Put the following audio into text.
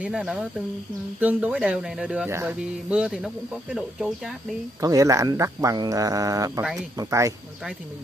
Thế là nó tương đối đều này là được, Dạ. Bởi vì mưa thì nó cũng có cái độ trôi chát đi. Có nghĩa là anh đắp bằng tay. Bằng tay. Bằng tay thì mình.